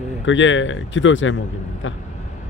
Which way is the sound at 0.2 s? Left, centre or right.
Left.